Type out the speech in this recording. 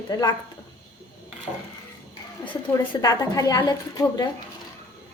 लागतं. असं थोडंसं दाताखाली आलं की खोबरं.